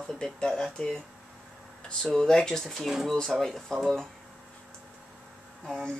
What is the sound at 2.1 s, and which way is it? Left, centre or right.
Speech, centre.